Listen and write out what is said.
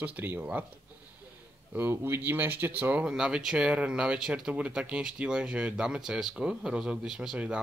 Streamovat. Uvidíme ještě co, na večer to bude takým štýlem, že dáme CSko, rozhodli jsme se, že dáme.